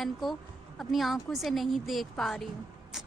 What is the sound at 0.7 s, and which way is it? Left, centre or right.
A woman's voice, centre.